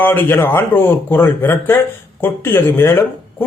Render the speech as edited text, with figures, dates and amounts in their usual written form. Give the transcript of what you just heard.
என ஆன்றோர் குரல் பிறக்க கொட்டியது மேளம்.